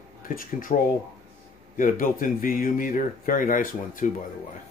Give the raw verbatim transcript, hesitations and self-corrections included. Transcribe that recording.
Pitch control. You got a built-in V U meter. Very nice one too, by the way.